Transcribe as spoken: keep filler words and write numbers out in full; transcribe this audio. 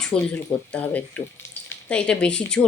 ঝোল ঝোল করতে হবে একটু। তাই এটা বেশি ঝোল।